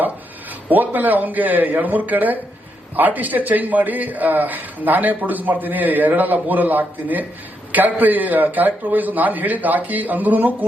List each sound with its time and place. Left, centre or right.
0.7 s a man's voice: right